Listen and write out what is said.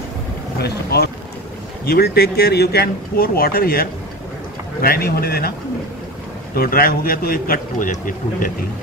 और you will take care, you can pour water here, dry नहीं होने देना, तो ड्राई हो गया तो ये कट हो जाती है, टूट जाती है।